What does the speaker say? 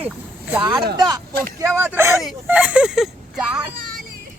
ചാടണ്ട, പൊക്കിയാ മാത്രം മതി.